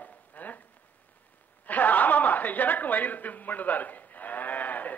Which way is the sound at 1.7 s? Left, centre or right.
Left.